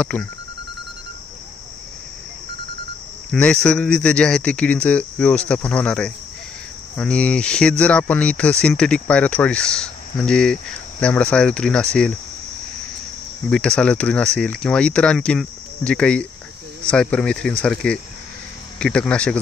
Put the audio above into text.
नैसर्गिकरित्या जे आहे ते किडींचं व्यवस्थापन होणार आहे. आणि हे जर आपण इथं सिंथेटिक पायरेथ्रॉइड्स म्हणजे लॅम्बडा सायलोथ्रिन असेल, बीटासायलोथ्रिन असेल किंवा इतर आणखीन जे काही सायपरमेथ्रिनसारखे कीटकनाशक.